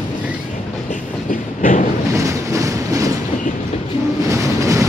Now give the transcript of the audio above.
(no speech)